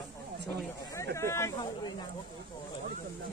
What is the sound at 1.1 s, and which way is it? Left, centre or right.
Speech, centre.